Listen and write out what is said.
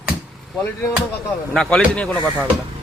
কোয়ালিটির কোনো কথা হবে না। না, কোয়ালিটি নিয়ে কোনো কথা হবে না।